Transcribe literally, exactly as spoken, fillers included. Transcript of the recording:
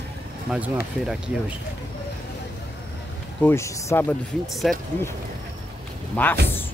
Mais uma feira aqui hoje. Hoje, sábado vinte e sete de março.